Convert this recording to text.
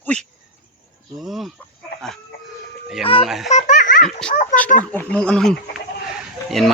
Uy! Oh. Ah, ayan mga... Shh, huwag mong anuhin. Ayan.